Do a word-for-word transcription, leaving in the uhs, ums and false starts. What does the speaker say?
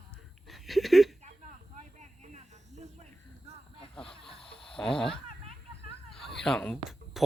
อ๋อ พี่น้อง